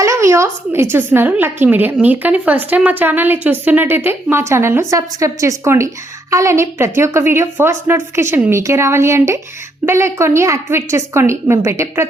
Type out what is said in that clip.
Hello viewers, మీరు చూస్తున్నారు lucky media. మీరు కానీ ఫస్ట్ టైం మా ఛానల్ని చూస్తున్నట్టయితే మా ఛానల్ను సబ్స్క్రైబ్ చేసుకోండి. అలానే ప్రతి ఒక్క video first notification మీకే రావాలి అంటే బెల్ ఐకాన్ని యాక్టివేట్ చేసుకోండి. మేము పెట్టే ప్రతి